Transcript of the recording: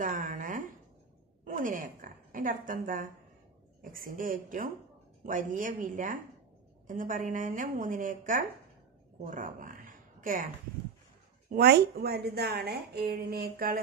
വലുതാണ് മൂന്നിനേക്കാൾ. അതിന്റെ അർത്ഥം എന്താ? എക്സിന്റെ ഏറ്റവും വലിയ വില എന്ന് പറയുന്നത് തന്നെ മൂന്നിനേക്കാൾ കുറവാണ്. ഓക്കെ, വൈ വലുതാണ് ഏഴിനേക്കാൾ.